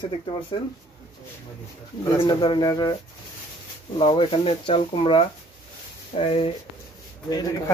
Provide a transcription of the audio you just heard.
দেখতে পাচ্ছেন বিভিন্ন ধরনের লাউ, এখানে চাল কুমড়া, এই।